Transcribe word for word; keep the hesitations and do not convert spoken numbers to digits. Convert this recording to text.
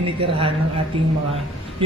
Tinitirhan ng ating mga.